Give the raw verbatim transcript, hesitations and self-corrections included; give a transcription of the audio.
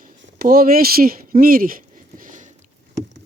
По вищій мірі.